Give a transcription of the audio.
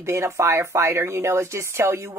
Being a firefighter, you know, it just tell you.